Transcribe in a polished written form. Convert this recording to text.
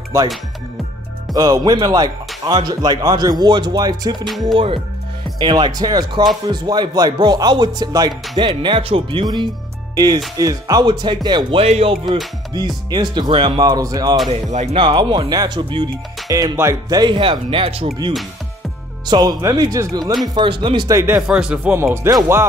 Like women like Andre Ward's wife, Tiffany Ward, and like Terence Crawford's wife. Like, bro, I would like that natural beauty is I would take that way over these Instagram models and all that. Like, nah, I want natural beauty, and like they have natural beauty. So let me state that first and foremost. They're wild.